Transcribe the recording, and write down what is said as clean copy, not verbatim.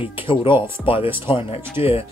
Killed off by this time next year.